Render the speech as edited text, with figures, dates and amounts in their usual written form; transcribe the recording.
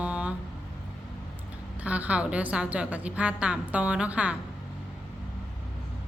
ถ้าเข้าเดี๋ยวสาวจอยก็สิพาตามต่อเนาะค่ะ